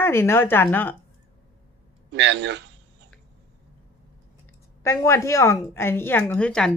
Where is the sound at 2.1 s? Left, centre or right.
Right.